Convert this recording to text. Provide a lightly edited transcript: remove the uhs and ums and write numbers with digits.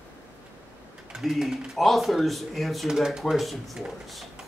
The authors answer that question for us.